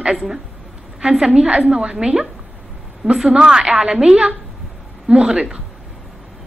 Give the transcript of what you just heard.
أزمة هنسميها أزمة وهمية بصناعة إعلامية مغرضة.